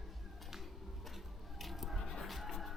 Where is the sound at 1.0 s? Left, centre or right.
Centre.